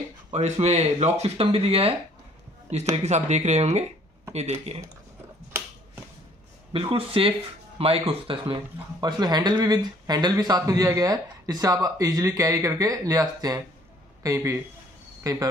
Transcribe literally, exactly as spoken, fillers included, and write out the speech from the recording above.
और इसमें lock system भी दिया है, जिस तरीके से आप देख रहे होंगे। ये देखिए, बिल्कुल सेफ माइक हो सकता है इसमें। और इसमें हैंडल भी विद हैंडल भी साथ में दिया गया है, जिससे आप इजीली कैरी करके ले आ सकते हैं कहीं भी कहीं पर।